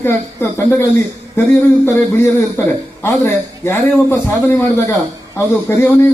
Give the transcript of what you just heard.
ತಂಡಗಳಲ್ಲಿ ಕರಿಯರು ಇರ್ತಾರೆ, ಬಿಳಿಯರು ಇರ್ತಾರೆ. ಆದ್ರೆ ಯಾರೇ ಒಬ್ಬ ಸಾಧನೆ ಮಾಡಿದಾಗ ಅದು ಕರಿಯವನೇ.